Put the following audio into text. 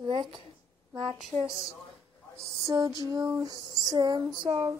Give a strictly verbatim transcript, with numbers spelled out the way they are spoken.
Rick Majerus, Sergio Samsov.